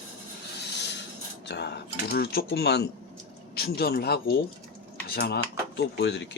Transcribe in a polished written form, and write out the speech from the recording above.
자, 물을 조금만 충전을 하고 다시 하나 또 보여드릴게요.